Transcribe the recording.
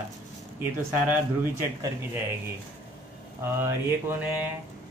ये तो सारा ध्रुवी चट करके जाएगी। और ये कौन है?